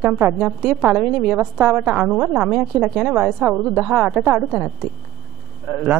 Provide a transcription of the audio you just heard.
ප්‍රඥප්තියේ පළවෙනි ව්‍යවස්ථාවට අනුව ළමයා කියලා කියන්නේ වයස අවුරුදු 18ට අඩු තැනැත්තෙක්.